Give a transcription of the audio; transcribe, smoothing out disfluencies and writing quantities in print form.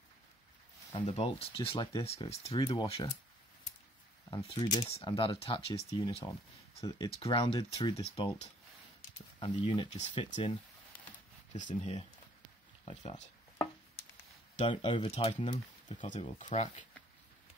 And the bolt, just like this, goes through the washer and through this, and that attaches the unit on. So it's grounded through this bolt, and the unit just fits in, just in here, like that. Don't over tighten them because it will crack.